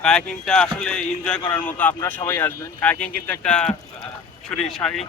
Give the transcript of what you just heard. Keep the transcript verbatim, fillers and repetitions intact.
কায়াকিংটা আসলে এনজয় করার মতো, আপনারা সবাই আসবেন। কায়াকিং কিন্তু একটা শরীর শারীরিক।